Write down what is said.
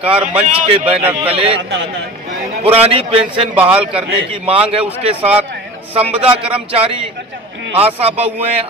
मंच के बैनर तले पुरानी पेंशन बहाल करने की मांग है। उसके साथ संविदा कर्मचारी, आशा बहुएं,